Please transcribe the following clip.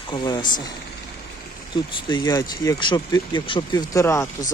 Колеса. Тут стоять, якщо півтора, то.